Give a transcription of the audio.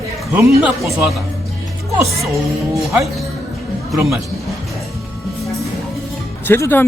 겁나 고소하다. 고소하이 그런 맛입니다. 제주도.